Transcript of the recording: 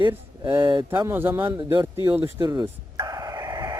Tam o zaman dörtlüyü oluştururuz.